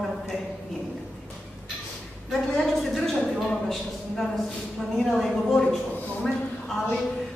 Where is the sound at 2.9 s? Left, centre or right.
Centre.